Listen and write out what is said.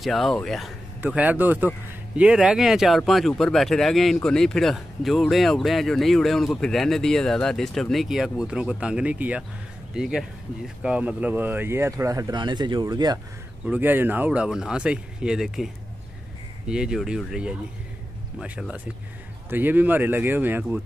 चाह हो गया। तो खैर दोस्तों ये रह गए हैं 4-5 ऊपर बैठे रह गए हैं, इनको नहीं, फिर जो उड़े हैं उड़े हैं, जो नहीं उड़े उनको फिर रहने दिया, ज़्यादा डिस्टर्ब नहीं किया, कबूतरों को तंग नहीं किया, ठीक है। जिसका मतलब ये है थोड़ा सा डराने से जो उड़ गया उड़ गया, जो ना उड़ा वो ना सही। ये देखें ये जोड़ी उड़ रही है जी माशाल्लाह से। तो ये भी हमारे लगे हुए हैं कबूतर।